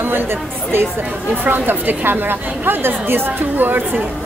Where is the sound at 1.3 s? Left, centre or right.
Right.